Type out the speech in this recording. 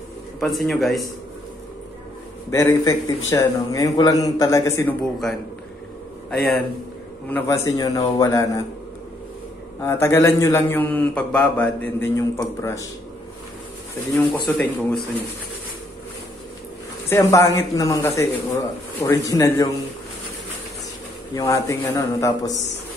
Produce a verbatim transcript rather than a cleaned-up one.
Pansin nyo guys, very effective siya, no? Ngayon ko lang talaga sinubukan. Ayan, kung napansin nyo, nawawala na. Uh, tagalan nyo lang yung pagbabad and then yung pagbrush. Pwede nyo kusutin kung gusto nyo. Kasi ang pangit naman kasi, original yung yung ating ano, no? Tapos.